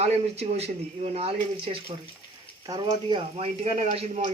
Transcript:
నాలుగే మిర్చి కోసింది, ఇగో నాలుగే మిర్చి వేసుకోరు. తర్వాత ఇక మా ఇంటికన్నా కాసింది మా.